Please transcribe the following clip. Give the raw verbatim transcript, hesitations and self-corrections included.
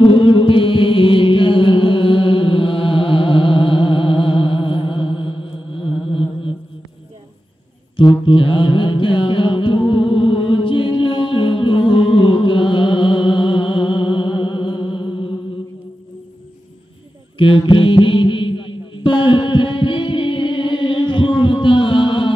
लूटेगा तो क्या क्या पूजना होगा। कभी पत्थर खुदा।